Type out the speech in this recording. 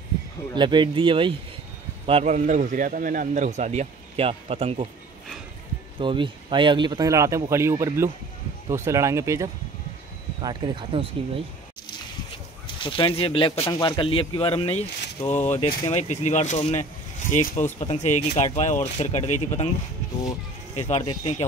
लपेट दी है भाई, बार बार अंदर घुस रहा था, मैंने अंदर घुसा दिया क्या पतंग को। तो अभी भाई अगली पतंग लड़ाते हैं, वो खड़ी है ऊपर ब्लू, तो उससे लड़ाएंगे पेच, अब काट के दिखाते हैं उसकी भी भाई। तो फ्रेंड्स ये ब्लैक पतंग पार कर ली अब की बार हमने ये, तो देखते हैं भाई। पिछली बार तो हमने एक उस पतंग से एक ही काट पाया और फिर कट गई थी पतंग, तो इस बार देखते हैं क्या।